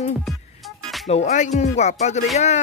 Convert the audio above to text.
Law-ay kung gwapa gali ya.